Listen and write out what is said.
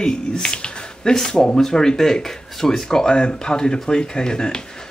This one was very big, so it's got padded applique in it.